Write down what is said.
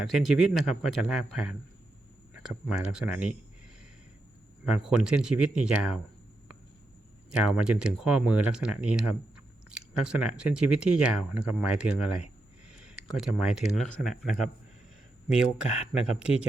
เส้นชีวิตนะครับก็จะลากผ่าน นะครับมาลักษณะนี้ บางคนเส้นชีวิตนี่ยาว ยาวมาจนถึงข้อมือลักษณะนี้นะครับ ลักษณะเส้นชีวิตที่ยาวนะครับ หมายถึงอะไร ก็จะหมายถึงลักษณะนะครับ มีโอกาสนะครับที่จะ